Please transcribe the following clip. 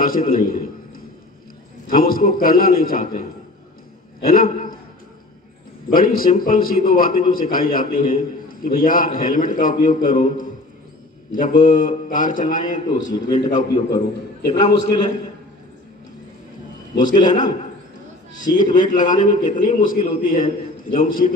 अनुशासित नहीं है, हम उसको करना नहीं चाहते हैं, है ना। बड़ी सिंपल सी दो बातें जो सिखाई जाती हैं कि भैया हेलमेट का उपयोग करो, जब कार चलाएं तो सीट बेल्ट का उपयोग करो। कितना मुश्किल है, मुश्किल है ना। सीट बेल्ट लगाने में कितनी मुश्किल होती है। जब हम सीट